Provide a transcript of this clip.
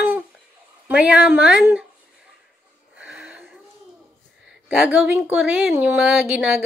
Mayaman. Gagawin ko rin yung mga ginagawa.